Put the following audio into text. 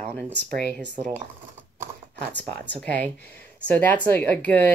And spray his little hot spots, okay? So that's a good